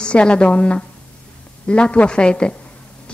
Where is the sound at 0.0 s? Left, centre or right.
Left.